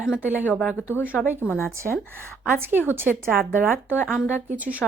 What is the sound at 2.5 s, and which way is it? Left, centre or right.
Speech, right.